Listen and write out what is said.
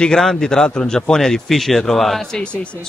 Grandi, tra l'altro in Giappone è difficile trovare. Ah, sì.